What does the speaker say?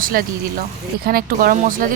মশলা দিয়ে দিল। এখানে একটু গরম মশলা।